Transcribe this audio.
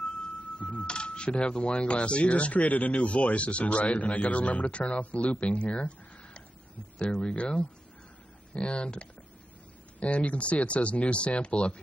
Should have the wine glass here. So you just created a new voice, essentially. Right, and I got to remember to turn off looping here. There we go. And you can see it says new sample up here.